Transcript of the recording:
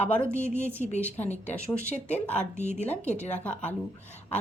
আবারও দিয়ে দিয়েছি বেশ খানিকটা সর্ষের তেল আর দিয়ে দিলাম কেটে রাখা আলু।